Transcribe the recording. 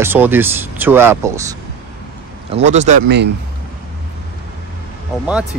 I saw these two apples. And what does that mean? Almaty